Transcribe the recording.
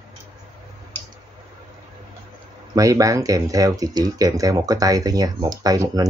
Máy bán kèm theo thì chỉ kèm theo một cái tay thôi nha, một tay một nanh.